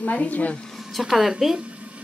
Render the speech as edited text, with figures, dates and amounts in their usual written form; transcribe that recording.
مریض بود. چقدر دیر.